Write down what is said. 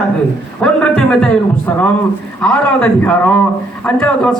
1 தீமோத்தேயுவின் புஸ்தகம் 6வது அதிகாரம் 5வது.